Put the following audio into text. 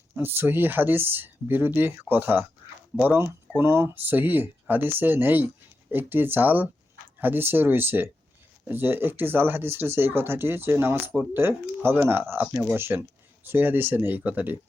সহি হাদিস বিরোধী কথা, বরং কোনো সহি হাদিসে নেই, একটি জাল হাদিসে রয়েছে যে একটি জাল হাদিস রয়েছে এই কথাটি যে নামাজ পড়তে হবে না আপনি বসেন, সহি হাদিসে নেই এই কথাটি।